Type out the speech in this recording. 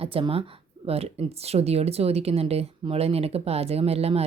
അച്ചമ്മ ശ്രുതിയോട് ചോദിക്കുന്നുണ്ട്, മോളെ നിനക്ക് പാചകമെല്ലാം.